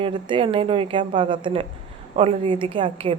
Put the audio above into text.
എടുത്ത് എണ്ണയിലൊഴിക്കാൻ പാകത്തിന് ഉള്ള രീതിക്ക് ആക്കിയെടുക്കുക.